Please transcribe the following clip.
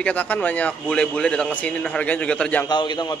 Dikatakan banyak bule-bule datang ke sini dan harganya juga terjangkau. Kita ngopi.